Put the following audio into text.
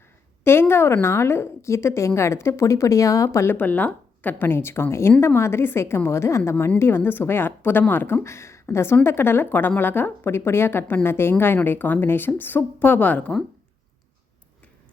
தேங்காய் ஒரு 4 கீற்று தேங்காய் எடுத்துகிட்டு பொடி பொடியாக பல்லு பல்லாக கட் பண்ணி வச்சுக்கோங்க. இந்த மாதிரி சேர்க்கும்போது அந்த மண்டி வந்து சுவை அற்புதமாக இருக்கும். அந்த சுண்டக்கடலை, கொடமிளகா, பொடி பொடியாக கட் பண்ண தேங்காயினுடைய காம்பினேஷன் சூப்பராக இருக்கும்.